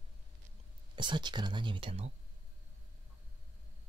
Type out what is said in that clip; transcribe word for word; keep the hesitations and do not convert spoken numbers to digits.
さっきから何見てんの？